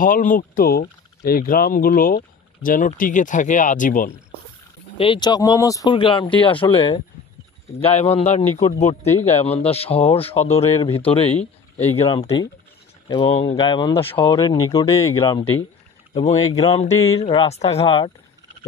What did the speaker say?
কোলাহলমুক্ত এই গ্রামগুলো যেন টিকে থাকে আজীবন। এই চকমহম্মদপুর গ্রামটি আসলে গাইবান্ধার নিকটবর্তী, গাইবান্ধা শহর সদরের ভিতরেই এই গ্রামটি এবং গাইবান্ধা শহরের নিকটে এই গ্রামটি। এবং এই গ্রামটির রাস্তাঘাট।